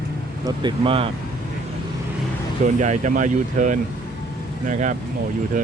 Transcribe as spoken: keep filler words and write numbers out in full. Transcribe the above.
รถติดมาก ส่วนใหญ่จะมายูเทิร์น นะครับโอ้ยูเทิร์น